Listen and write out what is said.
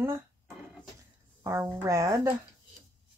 Our red.